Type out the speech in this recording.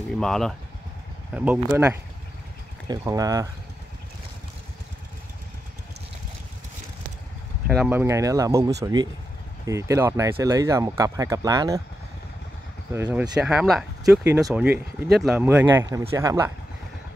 Bị mở rồi. Bông cỡ này thì khoảng 25-30 ngày nữa là bông cái sổ nhụy. Thì cái đọt này sẽ lấy ra một cặp hai cặp lá nữa. Rồi mình sẽ hãm lại trước khi nó sổ nhụy, ít nhất là 10 ngày là mình sẽ hãm lại.